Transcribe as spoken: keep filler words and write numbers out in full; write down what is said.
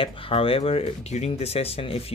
However, during the session, if